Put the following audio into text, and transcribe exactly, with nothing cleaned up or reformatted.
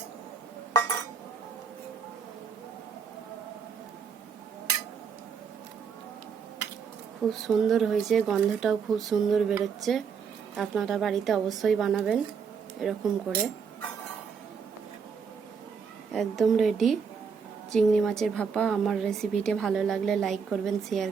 খুব সুন্দর হয়েছে, গন্ধটাও খুব সুন্দর বেরোচ্ছে। আপনারা বাড়িতে অবশ্যই বানাবেন এরকম করে। একদম রেডি চিংড়ি মাছের ভাপা। আমার রেসিপিটা ভালো লাগলে লাইক করবেন, শেয়ার।